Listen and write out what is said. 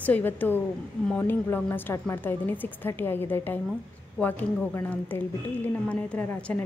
So ಇವತ್ತು morning ವ್ಲಾಗ್ನ start ಮಾಡ್ತಾ ಇದ್ದೀನಿ. 6:30 ಆಗಿದೆ ಟೈಮು. ವಾಕಿಂಗ್ ಹೋಗೋಣ ಅಂತ ಹೇಳ್ಬಿಟ್ಟು ಇಲ್ಲಿ ನಮ್ಮ ಮನೆ ಹತ್ರ ರಾಚನ.